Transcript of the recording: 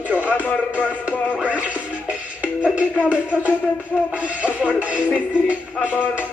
Amor no es poco. En mi cabeza yo te enfoco. Amor, sí, sí, amor.